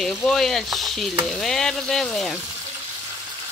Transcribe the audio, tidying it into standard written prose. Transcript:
Cebolla, el chile verde, vean.